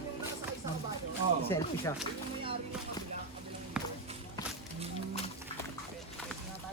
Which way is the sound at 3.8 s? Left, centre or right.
Centre.